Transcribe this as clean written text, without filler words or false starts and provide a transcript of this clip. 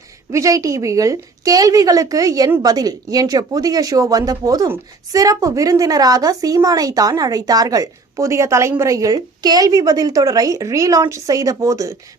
விஜய் டிவியில் கேள்விகளுக்கு என் பதில் என்ற புதிய ஷோ வந்தபோதும் சிறப்பு விருந்தினராக சீமானை தான் அழைத்தார்கள். புதிய தலைமுறையில் கேள்வி பதில் தொடரை ரீலான்ச் செய்த போது